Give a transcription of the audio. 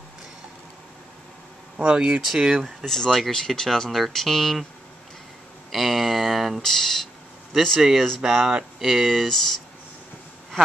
Hello YouTube, this is Lakers Kid 2013, and this video is about is how